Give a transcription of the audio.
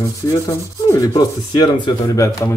Цветом, ну или просто серым цветом, ребят, там.